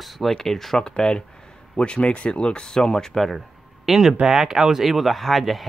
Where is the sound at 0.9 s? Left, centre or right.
Left.